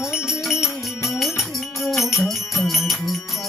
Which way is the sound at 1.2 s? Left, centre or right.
Centre.